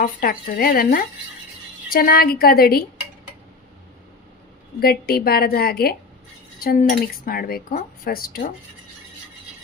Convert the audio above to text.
Soft ಆಗ್ತದೆ. ಅದನ್ನು ಚೆನ್ನಾಗಿ ಕದಡಿ ಗಟ್ಟಿ ಬಾರದ ಹಾಗೆ ಚಂದ ಮಿಕ್ಸ್ ಮಾಡಬೇಕು ಫಸ್ಟು.